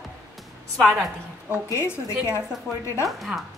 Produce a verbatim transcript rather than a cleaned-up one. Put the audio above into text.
स्वाद आती है। ओके, सो देखिए asafoetida. हाँ।